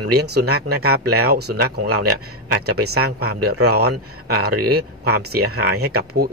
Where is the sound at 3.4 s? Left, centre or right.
Right.